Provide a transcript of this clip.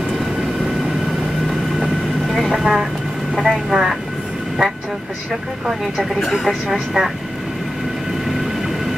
皆様、ただいま丹頂釧路空港に着陸いたしました。